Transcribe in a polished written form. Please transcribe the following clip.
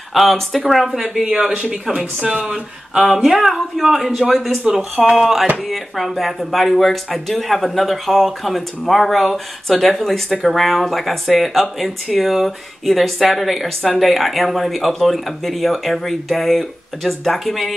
Stick around for that video. It should be coming soon. Yeah, I hope you all enjoyed this little haul I did from Bath & Body Works. I do have another haul coming tomorrow, so definitely stick around. Like I said, up until either Saturday or Sunday, I am going to be uploading a video every day, just documenting.